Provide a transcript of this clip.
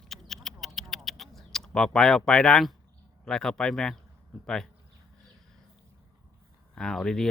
ออกไป ออกไปดัง ไล่เข้าไปแม่ ไป ออกดีๆ